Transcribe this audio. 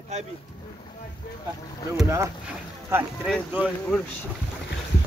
Hai, bine. Hai, dă una. Hai, 3, 2, 1 și...